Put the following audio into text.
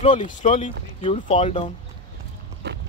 Slowly, slowly, you will fall down.